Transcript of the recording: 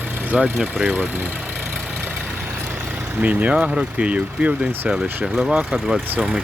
Задньоприводний. Міні-Агро, Київ, Південь, селище Глеваха, 27.